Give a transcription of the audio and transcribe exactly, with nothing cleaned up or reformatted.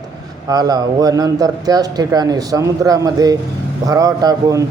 आला व नंतर त्याच ठिकाणी समुद्रामध्ये भराव टाकून.